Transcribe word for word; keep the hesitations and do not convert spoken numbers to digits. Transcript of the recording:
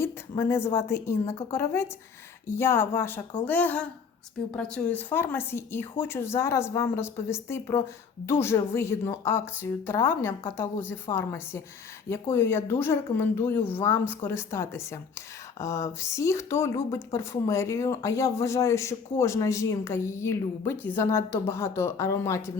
Мене звати Інна Кокоровець, я ваша колега, співпрацюю з Фармасі і хочу зараз вам розповісти про дуже вигідну акцію травня в каталозі Фармасі, якою я дуже рекомендую вам скористатися. Всі, хто любить парфумерію, а я вважаю, що кожна жінка її любить, і занадто багато ароматів.